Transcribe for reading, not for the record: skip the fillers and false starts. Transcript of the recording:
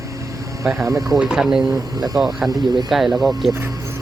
ไปหาแมคโครอีกคันหนึ่งแล้วก็คันที่อยู่ใกล้ๆแล้วก็เก็บ